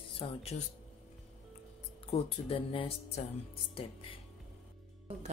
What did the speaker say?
So I'll just go to the next step.